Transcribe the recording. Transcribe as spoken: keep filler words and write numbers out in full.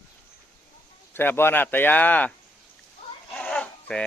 แซ่บบ่นาตยา แซ่